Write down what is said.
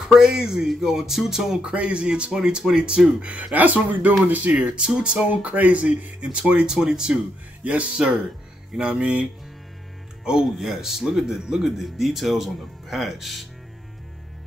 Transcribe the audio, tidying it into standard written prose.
Crazy, going two-tone crazy in 2022. That's what we're doing this year. Two-tone crazy in 2022. Yes, sir. You know what I mean? Oh yes. Look at the details on the patch.